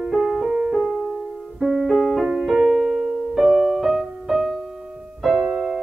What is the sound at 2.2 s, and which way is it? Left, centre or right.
Music, centre.